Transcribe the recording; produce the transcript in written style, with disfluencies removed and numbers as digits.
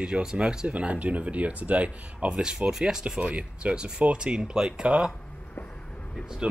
Automotive, and I'm doing a video today of this Ford Fiesta for you. So it's a 14 plate car. It's done